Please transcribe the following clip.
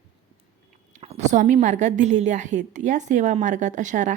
स्वामी मार्गात दिलेले आहेत. या सेवा मार्गात अशा.